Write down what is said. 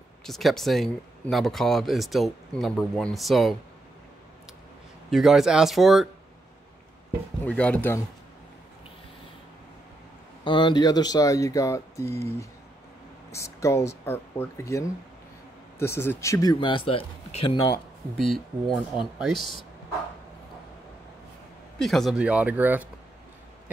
Just kept saying Nabokov is still number one. So you guys asked for it, we got it done. On the other side, you got the Skulls artwork again. This is a tribute mask that cannot be worn on ice because of the autograph.